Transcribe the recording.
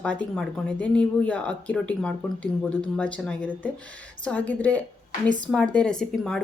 ಚಪಾತಿಗೆ ಮಾಡ್ಕೊಂಡಿದ್ದೆ. ನೀವು ಅಕ್ಕಿ ರೊಟ್ಟಿಗೆ ಮಾಡ್ಕೊಂಡು ತಿನ್ಬೋದು, ತುಂಬ ಚೆನ್ನಾಗಿರುತ್ತೆ. ಸೊ ಹಾಗಿದ್ರೆ ಮಿಸ್ ಮಾಡದೆ ರೆಸಿಪಿ ಮಾಡಿ.